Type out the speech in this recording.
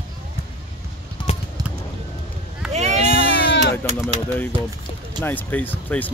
Yes, right down the middle. There you go. Nice pace placement.